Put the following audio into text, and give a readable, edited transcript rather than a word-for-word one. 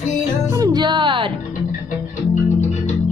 Ano dyan?